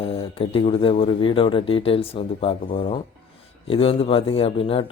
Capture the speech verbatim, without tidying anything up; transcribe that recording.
கட்டி கொடுத்த ஒரு வீடோட டீட்டெயில்ஸ் வந்து பார்க்க போகிறோம். இது வந்து பார்த்திங்க அப்படின்னா.